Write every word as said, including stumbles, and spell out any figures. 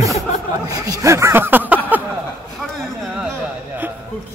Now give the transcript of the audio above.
아니야, 아니야, 아니야.